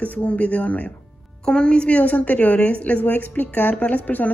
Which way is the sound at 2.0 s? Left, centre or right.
Left.